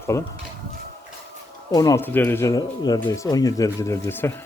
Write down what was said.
Bakalım. 16 derecelerdeyiz, 17 derecelerdeyse.